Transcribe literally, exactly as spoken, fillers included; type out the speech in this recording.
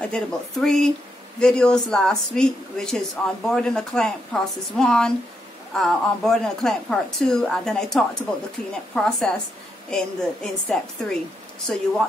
I did about three videos last week, which is onboarding a client process one, uh, onboarding a client part two, and then I talked about the cleanup process in the in step three. So you want